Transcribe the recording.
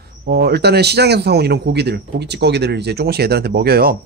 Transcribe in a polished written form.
일단은 시장에서 사온 이런 고기 찌꺼기들을 이제 조금씩 애들한테 먹여요.